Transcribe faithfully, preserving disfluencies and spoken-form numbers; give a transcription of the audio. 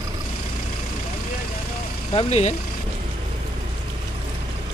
Family है।